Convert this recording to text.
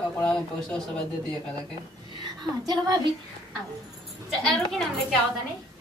कपड़ा में पैसा सब दे दिए करा के। हाँ चलो भाभी आओ। रुकी ना, हम लेके आओ तनी।